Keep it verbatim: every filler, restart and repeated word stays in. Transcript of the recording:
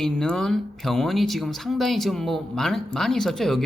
있는 병원이 지금 상당히 지금 뭐 많, 많이 있었죠. 여기.